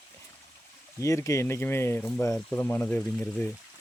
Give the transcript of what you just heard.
இயற்கை என்றைக்குமே ரொம்ப அற்புதமானது அப்படிங்கிறது.